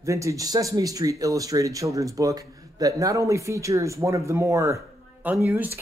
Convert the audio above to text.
Vintage Sesame Street illustrated children's book that not only features one of the more unused